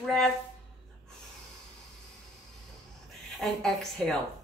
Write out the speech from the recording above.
Breath and exhale.